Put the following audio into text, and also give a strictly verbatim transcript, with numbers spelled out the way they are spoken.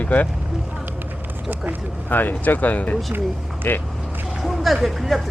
드릴까요? 조금 들고. 아, 예, 잠깐. 조심히. 예. 총각에 글렀.